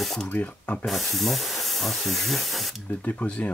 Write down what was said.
Recouvrir impérativement, hein, c'est juste de déposer.